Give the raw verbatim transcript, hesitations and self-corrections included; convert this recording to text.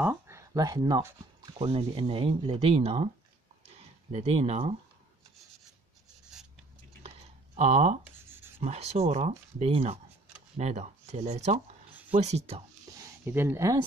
لاحظنا قلنا بأن لدينا لدينا A محصورة بين ماذا؟ ثلاثة وستة. إذا الآن.